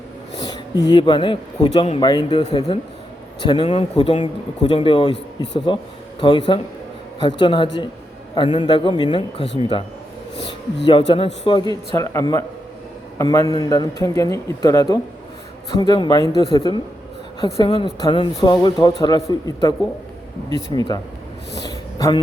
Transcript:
이에 반해 고정 마인드셋은 재능은 고정되어 있어서 더 이상 발전하지 않는다고 믿는 것입니다. 여자는 수학이 잘 안 맞는다는 편견이 있더라도 성장 마인드셋은 학생은 다른 수학을 더 잘할 수 있다고 믿습니다.